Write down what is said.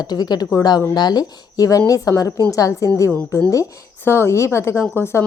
Certificate కూడా ఉండాలి. ఇవన్నీ సమర్పించాల్సింది ఉంటుంది. సో ఈ పథకం కోసం.